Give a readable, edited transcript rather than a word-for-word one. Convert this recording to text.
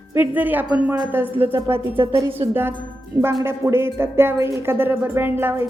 पीठ जरी आपण मळत असलो चपातीचं तरीसुद्धा बांगड्या पुढे येतात, त्यावेळी एखादा रबर बँड लावायचा.